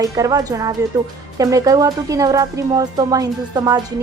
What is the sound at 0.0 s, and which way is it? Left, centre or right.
Speech, centre.